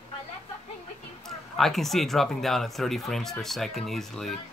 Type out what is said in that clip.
I can see it dropping down to 30 frames per second easily.